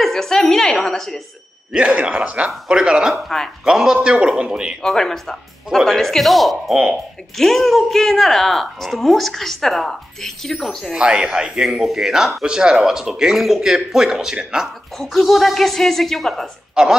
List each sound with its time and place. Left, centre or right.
0.0 s speech: centre
1.7 s a man's voice: right
3.3 s speech: centre
3.6 s speech: centre
4.8 s a woman's voice: centre
10.9 s speech: centre
11.7 s a woman's voice: centre
15.0 s a woman's voice: centre
16.8 s speech: centre